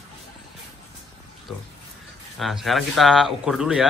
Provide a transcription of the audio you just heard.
Tuh. Nah, sekarang kita ukur dulu ya.